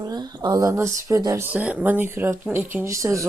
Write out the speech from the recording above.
Allah nasip ederse Minecraft'ın ikinci sezonu.